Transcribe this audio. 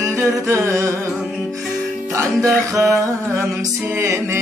Күлдірдің, таңдағаным сен.